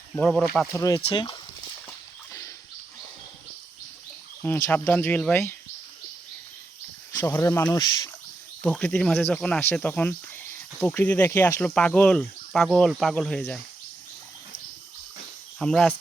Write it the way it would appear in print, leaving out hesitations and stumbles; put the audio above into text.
বড় বড় পাথর রয়েছে। সাবধান জুয়েল ভাই। শহরের মানুষ প্রকৃতির মাঝে যখন আসে তখন প্রকৃতি দেখে আসলো পাগল পাগল পাগল হয়ে যায়। আমরা।